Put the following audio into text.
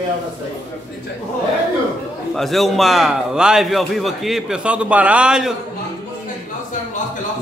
Fazer uma live ao vivo aqui, pessoal do baralho.